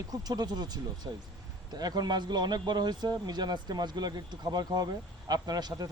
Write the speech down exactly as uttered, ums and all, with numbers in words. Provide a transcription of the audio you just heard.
খুব ছোট ছোট ছিল সাইজ, তো এখন মাছগুলো অনেক বড় হয়েছে। মিজান আজকে মাছগুলোকে একটু খাবার খাওয়াবে, আপনারা সাথে।